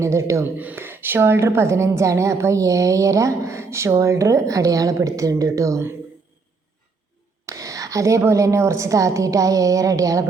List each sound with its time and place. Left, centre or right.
0.0 s a woman's voice: right
0.4 s a woman's voice: right
7.4 s a woman's voice: right